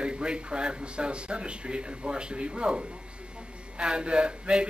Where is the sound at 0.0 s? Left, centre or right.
Right.